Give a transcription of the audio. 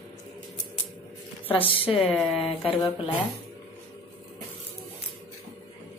Fresh கருவேப்பிலை.